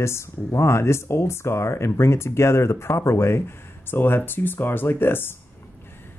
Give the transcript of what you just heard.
This line, this old scar, and bring it together the proper way. So we'll have two scars like this.